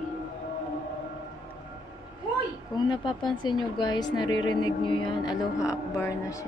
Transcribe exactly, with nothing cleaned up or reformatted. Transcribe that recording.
Kung napapansin nyo guys, naririnig nyo yan, Aloha Akbar na siya.